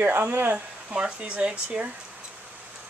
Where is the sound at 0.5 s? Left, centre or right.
Right.